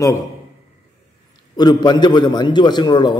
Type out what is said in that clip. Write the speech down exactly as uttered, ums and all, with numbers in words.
നോക്കാം. ഒരു പഞ്ചഭുജം, അഞ്ച് വശങ്ങളുള്ള.